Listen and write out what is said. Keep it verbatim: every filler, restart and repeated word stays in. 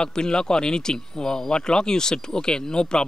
Pin lock or anything. What lock you set, okay, no problem.